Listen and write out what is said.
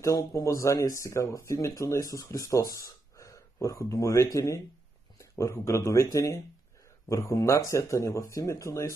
Помазание сега в името на Исус Христос. Върху домовете ни, върху градовете ни, върху нацията ни в името на Исус.